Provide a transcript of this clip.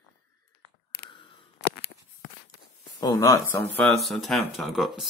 Oh nice, on first attempt I got the